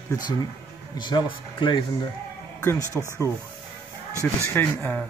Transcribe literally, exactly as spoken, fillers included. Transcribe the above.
Dit is een zelfklevende kunststofvloer. Dus dit is geen uh,